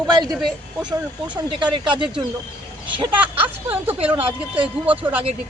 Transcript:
Mobile দেবে পোষণ ট্রেকারের কাজের জন্য, সেটা আজ পর্যন্ত পেল না। আজকে তো 2 বছর আগে।